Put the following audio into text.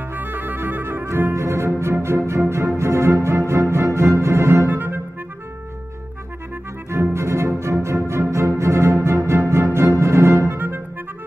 (no speech)